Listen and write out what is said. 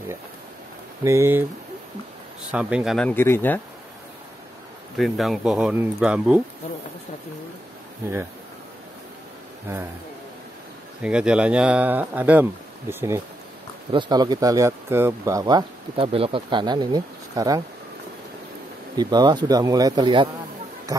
Ya. Ini samping kanan kirinya rindang pohon bambu. Ya. Nah, sehingga jalannya adem di sini. Terus kalau kita lihat ke bawah, kita belok ke kanan ini sekarang di bawah sudah mulai terlihat.